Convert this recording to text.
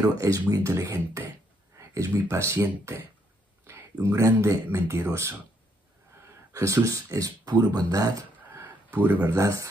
Es muy inteligente, es muy paciente, un grande mentiroso. Jesús es pura bondad, pura verdad.